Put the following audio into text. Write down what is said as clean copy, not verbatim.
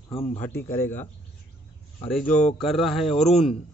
हम भाटी करेगा। और ये जो कर रहा है अरुण।